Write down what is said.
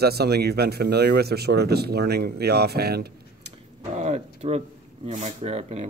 Is that something you've been familiar with or sort of just learning the offhand? Throughout my career, I've been able